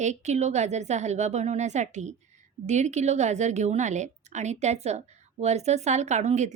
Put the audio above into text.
1 kilo गाजरचा हलवा बनवण्यासाठी 1.5 kilo गाजर घेऊन आले आणि त्याचं वरचं साल काढून घेतलं.